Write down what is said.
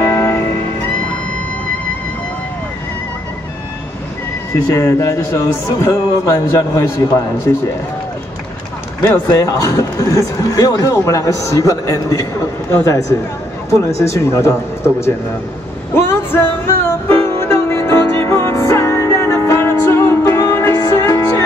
谢谢带来这首《Super Woman》，希望你们会喜欢，谢谢。没有 say 好，因为我这是我们两个习惯的 ending。要再一次，不能失去你，然后就都不见了。我怎么不懂你多寂寞，残忍的发出不能失去。